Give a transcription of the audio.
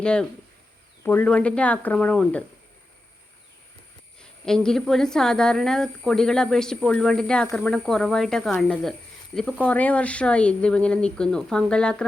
പൊള്ളുവണ്ടിന്റെ ആക്രമണമുണ്ട്. എങ്കിൽ പോലും സാധാരണ കൊടികളെ അപേക്ഷിച്ച് പൊള്ളുവണ്ടിന്റെ ആക്രമണം കുറവായിട്ടാണ് കാണുന്നത്. ഇതിപ്പോൾ കുറേ വർഷമായി ഇതിങ്ങനെ നിൽക്കുന്നു. ഫംഗൽ.